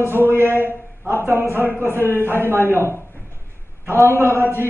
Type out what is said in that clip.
수호에 앞장설 것을 다짐하며 다음과 같이.